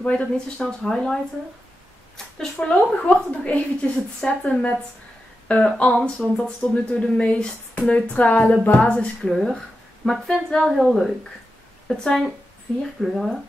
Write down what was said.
Gebruik dat niet zo snel als highlighter. Dus voorlopig wordt het nog eventjes het zetten met Ans, want dat is tot nu toe de meest neutrale basiskleur. Maar ik vind het wel heel leuk. Het zijn 4 kleuren.